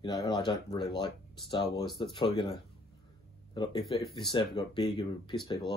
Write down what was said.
You know, and I don't really like Star Wars. That's probably gonna, if this ever got big, it would piss people